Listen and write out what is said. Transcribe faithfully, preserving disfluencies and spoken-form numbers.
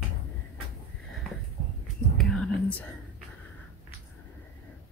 Gardens.